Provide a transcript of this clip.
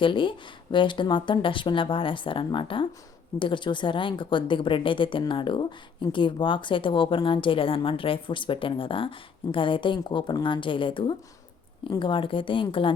తీసుకెళ్ళి వేస్ట్ మొత్తం డస్ట్బిన్లో పారేస్తారనమాట. ఇంక ఇక్కడ చూసారా, ఇంకా కొద్దిగా బ్రెడ్ అయితే తిన్నాడు. ఇంక ఈ బాక్స్ అయితే ఓపెన్ కానీ చేయలేదు అనమాట. డ్రై ఫ్రూట్స్ పెట్టాను కదా, ఇంకా అదైతే ఇంక ఓపెన్ కానీ చేయలేదు. ఇంకా వాడికైతే ఇంకా లంచ్.